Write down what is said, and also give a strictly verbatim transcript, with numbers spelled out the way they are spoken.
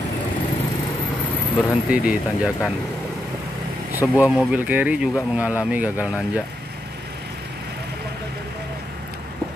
Berhenti di tanjakan. Sebuah mobil carry juga mengalami gagal nanjak.